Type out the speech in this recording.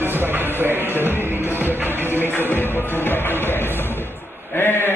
And